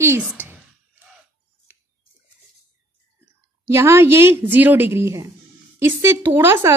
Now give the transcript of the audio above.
East. यहां ये 0 degree है, इससे थोड़ा सा।